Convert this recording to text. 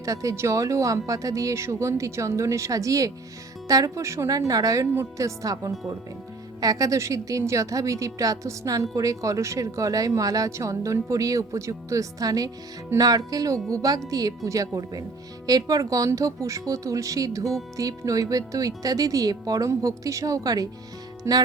তাতে জল ও আমপাতা দিয়ে সুগন্ধি চন্দনে সাজিয়ে তার উপর সোনার নারায়ণ মূর্তি স্থাপন করবেন। একাদশীর দিন যথাবিধি প্রাতঃস্নান করে কলসের গলায় মালা চন্দন পরিয়ে উপযুক্ত স্থানে নারকেল ও গুবাক দিয়ে পূজা করবেন। এরপর গন্ধ, পুষ্প, তুলসী, ধূপ, দীপ, নৈবেদ্য ইত্যাদি দিয়ে পরম ভক্তি সহকারে।